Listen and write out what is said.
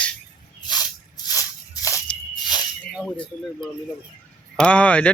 হ্যাঁ হ্যাঁ, এটা।